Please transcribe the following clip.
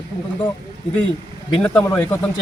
ఉంటుందో ఇది భిన్నత్వంలో ఏకత్వం.